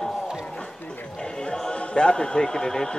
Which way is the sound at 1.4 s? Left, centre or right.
Left.